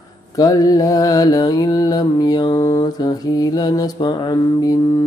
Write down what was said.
كلا لئن لم ينته لنسفعا.